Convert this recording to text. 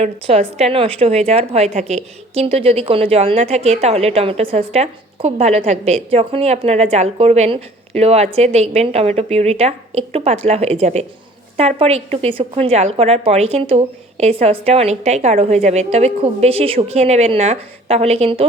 সসটা নষ্ট হয়ে যাওয়ার ভয় থাকে। কিন্তু যদি কোনো জল না থাকে তাহলে টমেটো সসটা খুব ভালো থাকবে। যখনই আপনারা জাল করবেন লো আছে, দেখবেন টমেটো পিউরিটা একটু পাতলা হয়ে যাবে। তারপর একটু কিছুক্ষণ জাল করার পরে কিন্তু এই সসটা অনেকটাই গাঢ় হয়ে যাবে। তবে খুব বেশি শুকিয়ে নেবেন না, তাহলে কিন্তু।